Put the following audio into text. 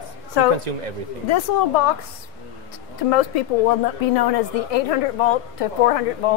So we consume everything. This little box, to most people, will be known as the 800 volt to 400 volt.